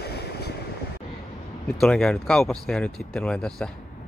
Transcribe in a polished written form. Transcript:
Nyt olen käynyt kaupassa ja nyt sitten olen tässä.